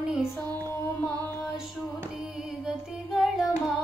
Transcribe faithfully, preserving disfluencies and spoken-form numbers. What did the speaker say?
ಸೌಮಾ ಶ್ರುತಿ ಗತಿಗಳ.